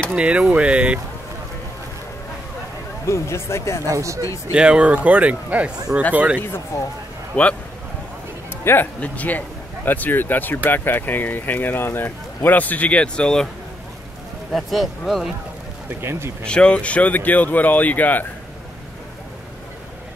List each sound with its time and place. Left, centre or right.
0.1 s speech: centre
3.1 s speech: left
3.8 s speech: right
4.5 s a man's voice: centre
6.7 s speech: left
7.3 s speech: left
8.6 s speech: left
9.0 s speech: left
14.5 s speech: centre
16.0 s speech: right
16.4 s speech: centre